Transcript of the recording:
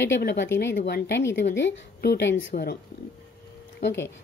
டேபிளில் பார்த்தீங்கன்னா இது 1 டைம், இது வந்து 2 டைம்ஸ் வரும். ஓகே.